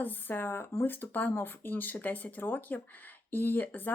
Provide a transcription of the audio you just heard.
Зараз ми вступаємо в інші 10 років, і